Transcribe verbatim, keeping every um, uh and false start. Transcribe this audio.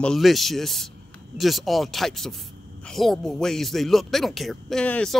Malicious, just all types of horrible ways they look. They don't care. Eh, so.